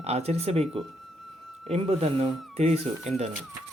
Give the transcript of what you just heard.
ಆಚರಿಸಬೇಕು ಎಂಬುದನ್ನು ತಿಳಿಸು ಎಂದನು.